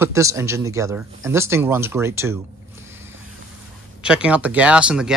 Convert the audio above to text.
Put this engine together, and this thing runs great too. Checking out the gas in the